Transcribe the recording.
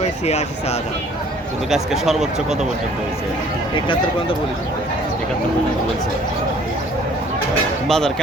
86 চা দাম। কিন্তু আজকে সর্বোচ্চ কত পর্যন্ত হয়েছে? 71 পর্যন্ত বলেছি। 71 পর্যন্ত বলছে। বাজার।